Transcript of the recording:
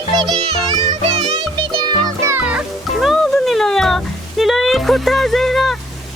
Ne oldu Niloya? Nilo'yu kurtar Zehra.